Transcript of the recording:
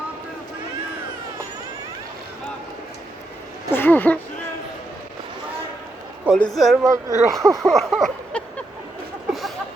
Polisler bakıyor.